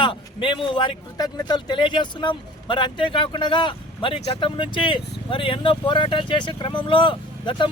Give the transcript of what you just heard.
మేము వారి కృతజ్ఞతలు తెలియజేస్తున్నాం. మరి అంతేకాకుండా మరి గతం నుంచి మరి ఎన్నో పోరాటాలు చేసే క్రమంలో గతం.